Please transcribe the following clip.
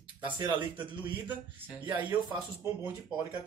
Da cera líquida diluída. Certo. E aí eu faço os bombons de pólen.